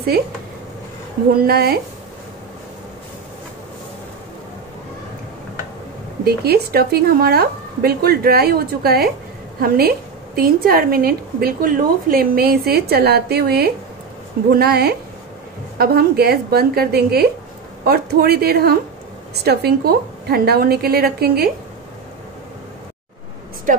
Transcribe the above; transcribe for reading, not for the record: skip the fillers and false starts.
इसे भूनना है। देखिए स्टफिंग हमारा बिल्कुल ड्राई हो चुका है। हमने 3-4 मिनट बिल्कुल लो फ्लेम में इसे चलाते हुए भुना है। अब हम गैस बंद कर देंगे और थोड़ी देर हम स्टफिंग को ठंडा होने के लिए रखेंगे।